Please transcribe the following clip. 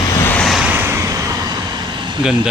Ganda.